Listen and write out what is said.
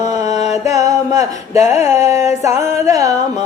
த ம த ச த ம.